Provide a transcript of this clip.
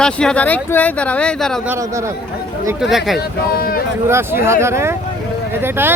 84,000। একটু এই দাঁড়াও, এই দাঁড়াও, দাঁড়াও, দাঁড়াও, একটু দেখাই। 84,000-এ এই যে এটা।